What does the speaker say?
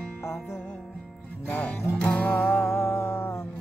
Other,